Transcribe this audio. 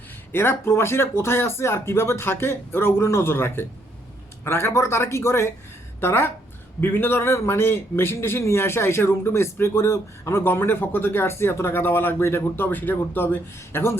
এরা প্রবাসীরা কোথায় আছে আর কিভাবে থাকে ওরা ওগুলো নজর রাখে। রাখার পরে তারা কি করে, তারা বিভিন্ন ধরনের মানে মেশিন টেশিন নিয়ে আসে, এসে রুম টুম স্প্রে করে, আমরা গভর্নমেন্টের পক্ষ থেকে আসছি, এত টাকা দেওয়া লাগবে, এটা করতে হবে, সেটা করতে হবে। এখন।